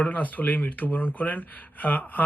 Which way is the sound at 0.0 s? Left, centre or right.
Left.